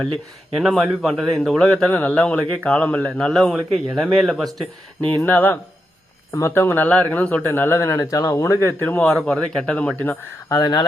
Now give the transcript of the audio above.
மல்லி, என்ன மல்லி பண்றது? இந்த உலகத்துல நல்லவங்களுக்கே காலம் இல்லை, நல்லவங்களுக்கு இடமே இல்லை. ஃபர்ஸ்ட் நீ என்னதான் மற்றவங்க நல்லா இருக்கணும்னு சொல்லிட்டு நல்லதை நினைச்சாலும் உனக்கு திரும்ப வர போறது கெட்டது மட்டும்தான். அதனால.